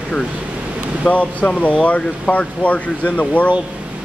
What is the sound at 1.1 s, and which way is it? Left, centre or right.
Speech, left.